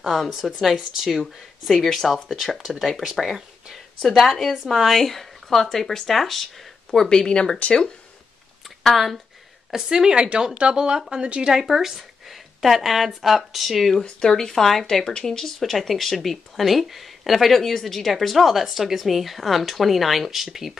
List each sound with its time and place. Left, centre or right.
0.3 s speech: centre
4.0 s speech: centre
7.1 s speech: centre
8.6 s a sound: centre
9.7 s speech: centre
11.6 s speech: centre
14.0 s speech: centre